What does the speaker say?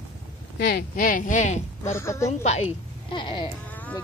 He, he, he, baru patumpai.